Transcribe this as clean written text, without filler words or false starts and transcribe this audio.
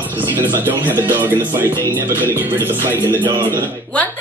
Cause even if I don't have a dog in the fight, they ain't never gonna get rid of the fight in the dog. One